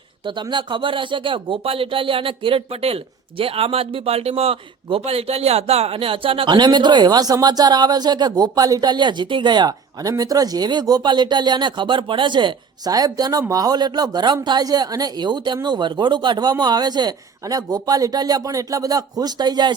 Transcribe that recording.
તો તમને ખબર હશે કે ગોપાલ ઇટાલિયા અને કિરીટ પટેલ, જે આમ આદમી પાર્ટીમાં ગોપાલ ઇટાલિયા હતા અને અચાનક અને મિત્રો, એવા સમાચાર આવે છે કે ગોપાલ ઇટાલિયા જીતી ગયા. અને મિત્રો, જેવી ગોપાલ ઇટાલિયાને ખબર પડે છે સાહેબ, તેનો માહોલ એટલો ગરમ થાય છે અને એવું તેમનું વરઘોડું કાઢવામાં આવે છે અને ગોપાલ ઇટાલિયા પણ એટલા બધા ખુશ થઈ જાય.